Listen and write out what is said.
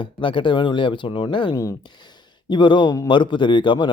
நான் கேட்டேன் வேணும் இல்லையா அப்படின்னு சொன்ன உடனே இவரும் மறுப்பு தெரிவிக்காமல்.